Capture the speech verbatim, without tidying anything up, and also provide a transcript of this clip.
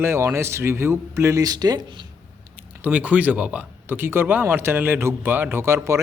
Honest review প্লেলিস্টে তুমি খুঁজে পাবা। তো কী করবা, আমার চ্যানেলে ঢুকবা, ঢোকার পরে।